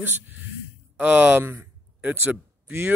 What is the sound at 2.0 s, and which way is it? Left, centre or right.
Speech, right.